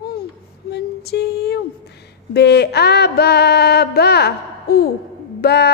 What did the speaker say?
Mencium. B A ba ba U ba.